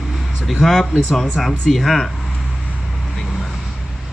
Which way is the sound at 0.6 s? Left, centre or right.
Centre.